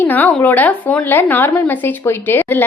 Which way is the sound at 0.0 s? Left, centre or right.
Left.